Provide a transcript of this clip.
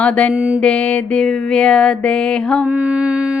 നാഥന്റെ ദിവ്യദേഹം.